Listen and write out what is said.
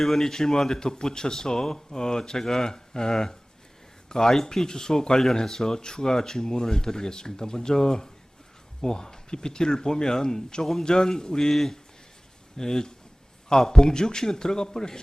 의원이 질문한 데 덧붙여서 제가 그 IP 주소 관련해서 추가 질문을 드리겠습니다. 먼저 PPT를 보면 조금 전 우리 봉지욱 씨는 들어가 버렸죠.